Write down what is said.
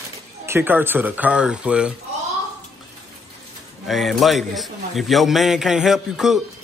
Kick her to the curb, player. And ladies, if your man can't help you cook,